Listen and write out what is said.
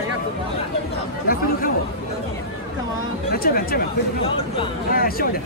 来，回头看我。干嘛？来这边，这边，回头看我。哎，笑点。